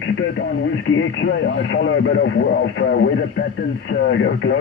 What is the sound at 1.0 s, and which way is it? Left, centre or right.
Speech, left.